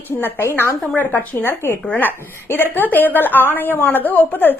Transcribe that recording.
சின்னத்தை நாம் தமிழர் கட்சியினர் கேட்டுள்ளனர். இதற்கு தேர்தல் ஆணையமானது ஒப்புதல்.